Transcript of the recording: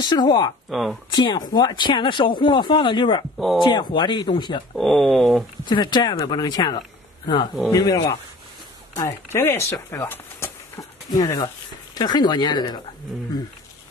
石头啊，见火，钳子烧红了，房子里边见火的东西。哦，这个粘子不能钳子，啊，明白了吧？哎，这个也是这个，你看这个，这很多年了这个，嗯。